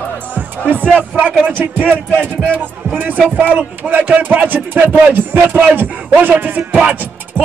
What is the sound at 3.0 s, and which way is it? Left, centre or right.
Music, right.